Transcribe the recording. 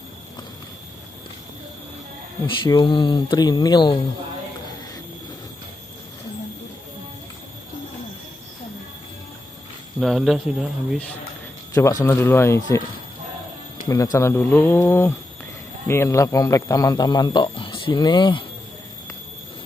Museum Trinil. Nggak ada, sudah habis. Coba sana dulu aja sih. Minat sana dulu. Ini adalah komplek taman-taman tok sini.